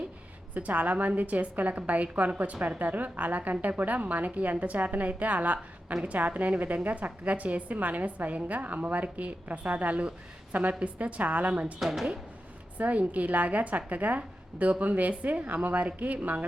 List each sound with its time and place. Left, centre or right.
0.5 s a woman's voice: right
11.8 s a woman's voice: centre
12.7 s a woman's voice: right